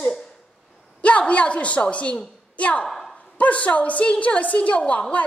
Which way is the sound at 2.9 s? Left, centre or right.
Centre.